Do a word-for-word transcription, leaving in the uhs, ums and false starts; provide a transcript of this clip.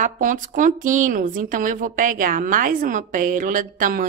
Pontos contínuos. Então, eu vou pegar mais uma pérola de tamanho